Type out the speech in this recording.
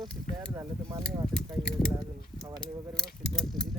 व्यवस्थित तयार झालं तर मला नाही वाटत काही वेगळं अजून फवारणी वगैरे व्यवस्थित बसते. जिथे.